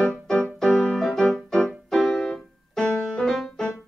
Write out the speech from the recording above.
(no speech)